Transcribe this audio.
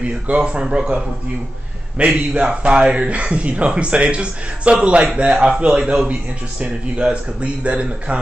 Your girlfriend broke up with you. Maybe you got fired, you know what I'm saying? Just something like that. I feel like that would be interesting if you guys could leave that in the comments.